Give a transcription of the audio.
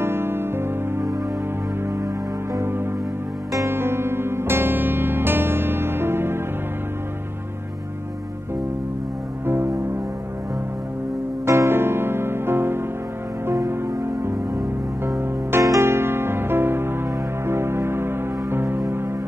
(no speech)